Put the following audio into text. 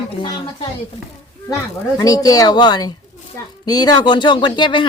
มาใส่ ล่างก็เด้อ อันนี้แจ่วบ่นี่ ดีเท่าคนส่งเพิ่นเก็บไว้